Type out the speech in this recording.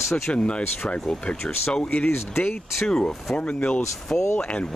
Such a nice, tranquil picture. So it is day 2 of Forman Mills Fall and